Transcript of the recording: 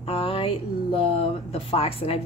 I love the fox, and I've